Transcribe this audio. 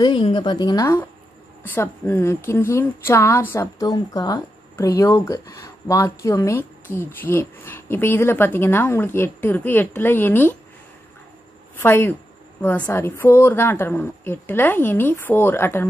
இங்கே பார்த்தீங்கன்னா கின்ஹிம் சார் சப்தோம் கா பிரயோக் வாக்கியமே கீஜியே. இப்போ இதில் பார்த்தீங்கன்னா உங்களுக்கு 8 இருக்குது. 8ல் எனி 5 சாரி 4 தான் அட்டன் பண்ணணும். 8ல் எனி 4 அட்டன்.